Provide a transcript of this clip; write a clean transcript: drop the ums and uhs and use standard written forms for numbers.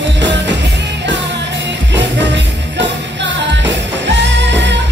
Chaotic, you bring somebody.